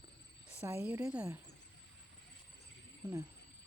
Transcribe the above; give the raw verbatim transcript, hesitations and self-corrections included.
ใสอยู่เด้อจ้ะ พู้นน่ะ